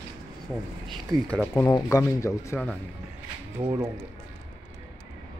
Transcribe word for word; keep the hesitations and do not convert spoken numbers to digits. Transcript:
そうね、低いからこの画面じゃ映らないよね。道論。